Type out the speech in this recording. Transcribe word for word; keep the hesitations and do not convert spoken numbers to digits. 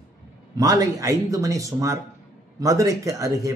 மாலை ஐந்து மணி சுமார் மதுரைக்கு அருகே.